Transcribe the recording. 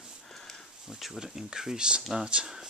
which would increase that.